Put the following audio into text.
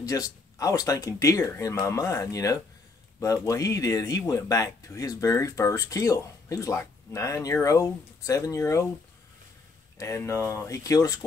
I was thinking deer in my mind, you know. But what he did, he went back to his very first kill. He was like 9-year-old, 7-year-old, and he killed a squirrel.